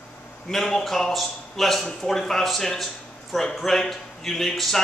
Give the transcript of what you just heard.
Minimal cost, less than 45 cents for a great, unique sign.